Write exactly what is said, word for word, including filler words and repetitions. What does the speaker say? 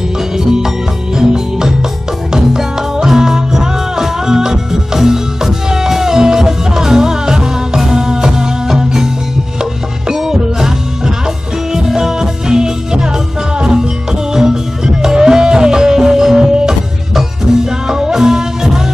Sawangan, eh sawangan, bulan ra kira ninggalno bumi. Sawangan.